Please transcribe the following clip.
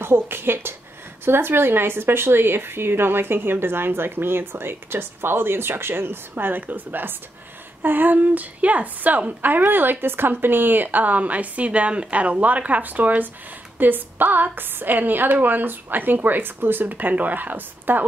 Whole kit. So that's really nice, especially if you don't like thinking of designs like me. It's like, just follow the instructions. I like those the best. And yeah, so I really like this company. I see them at a lot of craft stores. This box and the other ones I think were exclusive to Pandora House. That